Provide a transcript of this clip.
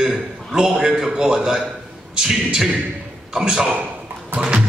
Lo he thüko dai, ching ching, kamsao.